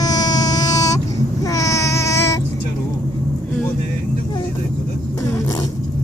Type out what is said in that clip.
진짜로 이번에 행정부지사 했거든? 응.